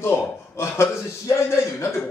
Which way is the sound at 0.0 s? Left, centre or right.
Left.